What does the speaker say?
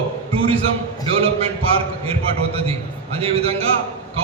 Tourism development park ఏర్పాటు అవుతుంది. అదేవిధంగా.